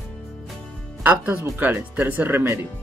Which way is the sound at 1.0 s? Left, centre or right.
Right.